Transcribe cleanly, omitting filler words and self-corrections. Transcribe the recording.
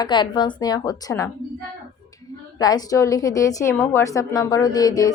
টাকা অ্যাডভান্স নেওয়া হচ্ছে না। প্রাইসটাও লিখে দিয়েছি, ইমো হোয়াটসঅ্যাপ নাম্বারও দিয়ে দিয়েছি।